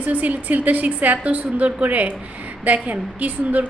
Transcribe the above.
ছিলতে শিখছে এত সুন্দর করে, দেখেন কি সুন্দর।